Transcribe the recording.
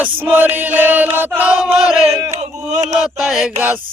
মরিলে লতা মরে, তবুও লতায় গাছ।